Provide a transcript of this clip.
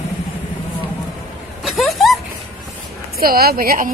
So, bai ang.